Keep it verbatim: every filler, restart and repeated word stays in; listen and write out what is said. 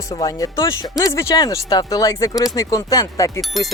Просування тощо. Ну і, звичайно ж, ставте лайк за корисний контент та підписуйтесь.